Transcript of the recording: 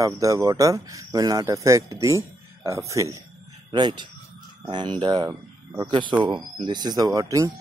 Of the water will not affect the field, right? And okay, so this is the watering.